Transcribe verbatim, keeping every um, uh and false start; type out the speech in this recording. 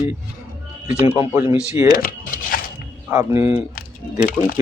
Kitchen compost মিশিয়ে আপনি দেখুন।